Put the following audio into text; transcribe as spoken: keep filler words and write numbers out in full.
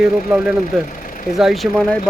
हे रोप लावल्यानंतर याचं आयुष्यमान आहे.